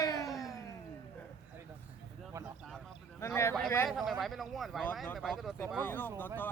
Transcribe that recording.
นั่นไง ไหวไหมทำไมไหวไม่ลงม้วนไหวไหมไม่ไหวก็โดดตบเอา โดดตบ.